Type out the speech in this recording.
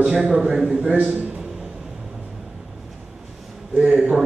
133 con